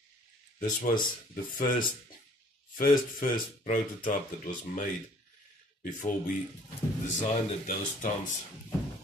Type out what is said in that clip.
This was the first prototype that was made before we designed it those times.